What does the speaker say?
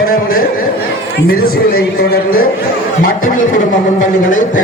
தொடர்ந்து மிருசுவிலை தொடர்ந்து மட்டுவில் குடும்ப முன்பள்ளிகளை.